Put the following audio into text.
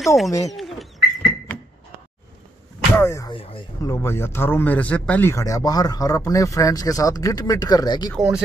तो मैं हाय हाय हाय। लो भैया थारो मेरे से पहले ही खड़ा बाहर और अपने फ्रेंड्स के साथ गिट मिट कर रहा है कि कौन से।